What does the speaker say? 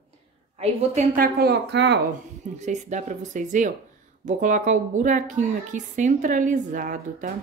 Aí, vou tentar colocar, ó, não sei se dá pra vocês verem, ó. Vou colocar o buraquinho aqui centralizado, tá?